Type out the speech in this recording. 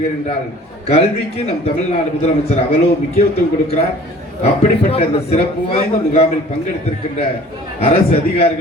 என்றால் கல்விக்கு நம் தமிழ்நாடு முதலமைச்சர் அவ்வளவு முக்கியத்துவம் கொடுக்கிறார். அப்படிப்பட்ட இந்த சிறப்பு வாய்ந்த முகாமில் பங்கெடுத்திருக்கின்ற அரசு அதிகாரிகள்.